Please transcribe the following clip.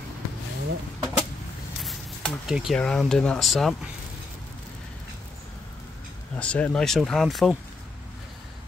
You dig your hand in that sap. That's it, nice old handful.